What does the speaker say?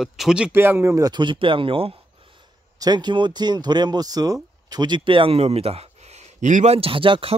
조직 배양묘입니다. 조직 배양묘. 젠키모틴 도렌보스 조직 배양묘입니다. 일반 자작하고.